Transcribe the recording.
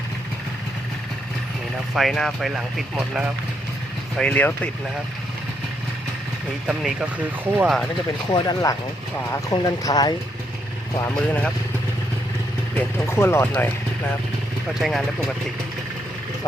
นี่นะไฟหน้าไฟหลังติดหมดนะครับ ไฟเลี้ยวติดนะครับ มีตำหนิก็คือขั้วน่าจะเป็นขั้วด้านหลังขวาขั้วด้านท้าย ขวามือนะครับ เปลี่ยนตรงขั้วหลอดหน่อยนะครับ ก็ใช้งานได้ปกติ